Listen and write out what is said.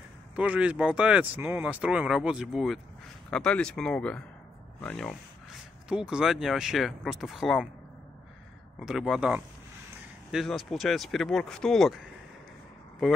Тоже весь болтается, но настроим, работать будет. Катались много на нем. Втулка задняя вообще просто в хлам. Вот рыбадан. Здесь у нас получается переборка втулок.